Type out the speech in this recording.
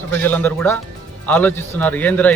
ప్రజలందరూ కూడా ఆలోచిస్తున్నారు, ఏందిరా.